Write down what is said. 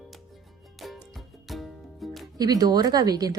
ఇవి దోరగా వేగేంత.